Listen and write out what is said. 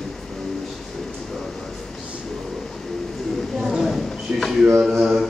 Shri Shri Radha.